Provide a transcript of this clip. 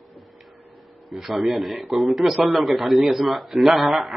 Umefahamiana eh? Kwa hivyo Mtume sallam katika hadithi nyingine anasema naha.